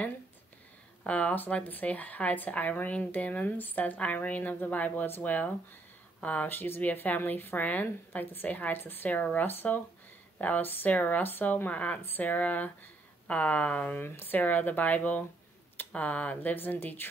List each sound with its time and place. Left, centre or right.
1.0 s speech: centre